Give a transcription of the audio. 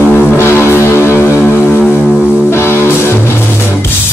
(no speech)